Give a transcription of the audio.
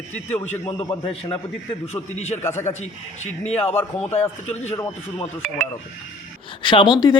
নেতৃত্বে, অভিষেক বন্দ্যোপাধ্যায়ের সেনাপতিত্বে 230-এর কাছাকাছি সিট নিয়ে আবার ক্ষমতায় আসতে চলেছে, সেটা মাত্র শুধুমাত্র সময়ের অপেক্ষা। সামন্তী।